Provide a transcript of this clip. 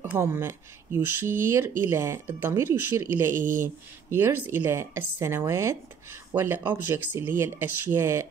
هم يشير إلى، الضمير يشير إلى إيه؟ Years إلى السنوات، ولا objects اللي هي الأشياء؟